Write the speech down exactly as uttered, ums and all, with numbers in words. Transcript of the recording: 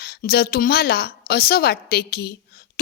जर तुम्हाला असं वाटते की.